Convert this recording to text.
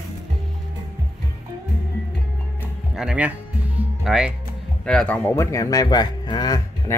Anh em nha. Đây, đây là toàn bộ mic ngày hôm nay về. Anh em.